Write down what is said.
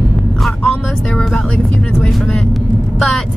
Are almost there. We're about like a few minutes away from it. But